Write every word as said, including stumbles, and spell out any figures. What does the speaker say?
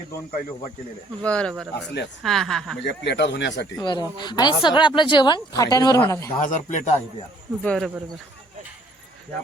दोन कायले उभा केलेले आहेत. बरं बरं बरं. असल्याच हा हा हा म्हणजे प्लेटा धुण्यासाठी. बरं, आणि सगळं आपलं जेवण फाट्यांवर होणार आहे. दहा हजार प्लेटा आहेत या. बरं बरं बरं.